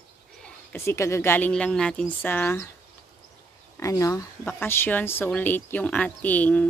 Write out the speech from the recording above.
Kasi kagagaling lang natin sa bakasyon, so late yung ating